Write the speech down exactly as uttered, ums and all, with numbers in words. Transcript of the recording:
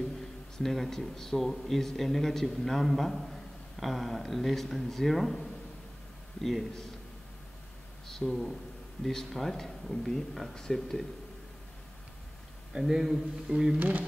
It's negative. So is a negative number uh, less than zero? Yes. So this part will be accepted. And then we move.